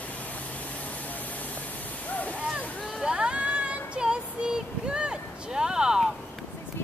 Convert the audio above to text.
Well done, Jessie. Good job.